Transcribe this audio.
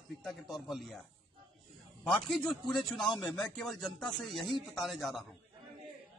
प्राथमिकता के तौर पर लिया है। बाकी जो पूरे चुनाव में मैं केवल जनता से यही बताने जा रहा हूं।